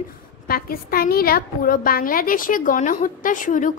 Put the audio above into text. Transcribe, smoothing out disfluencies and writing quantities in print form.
পাকিস্তানিরা পুরো বাংলাদেশে গণহত্যা শুরু।